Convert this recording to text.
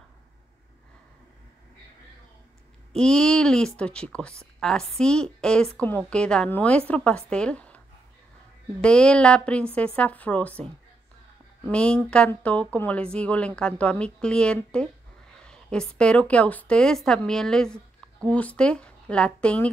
Y listo, chicos. Así es como queda nuestro pastel de la princesa Frozen. Me encantó, como les digo, le encantó a mi cliente. Espero que a ustedes también les guste la técnica.